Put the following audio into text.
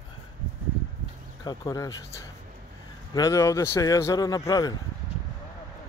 Kako režete. Gledaj, ovde se jezero napravilo.